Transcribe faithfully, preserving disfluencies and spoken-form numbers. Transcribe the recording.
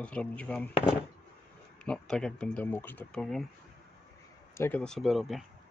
Zrobić Wam, no tak jak będę mógł, że tak powiem. Jak ja to sobie robię.